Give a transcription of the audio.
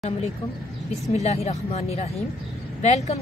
अस्सलाम बिस्मिल्लाहिर्रहमानिर्रहीम। Welcome.